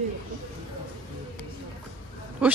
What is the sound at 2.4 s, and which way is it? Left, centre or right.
Speech, centre.